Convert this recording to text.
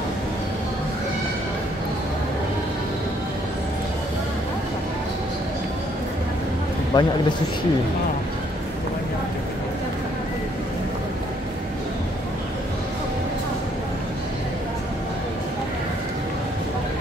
Banyak kedai sushi.